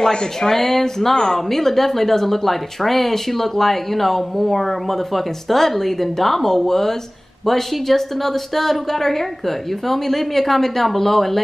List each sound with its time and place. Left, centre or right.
0.1 s speech: left
0.5 s speech: centre